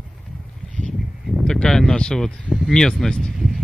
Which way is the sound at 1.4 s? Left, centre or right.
Centre.